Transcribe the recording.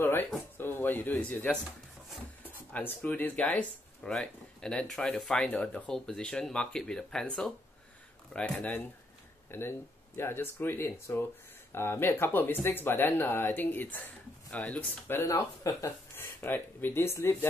Alright, so what you do is you just unscrew these guys, right, and then try to find the whole position, mark it with a pencil, right, and then yeah, just screw it in. So made a couple of mistakes, but then I think it looks better now. Right, with this lip.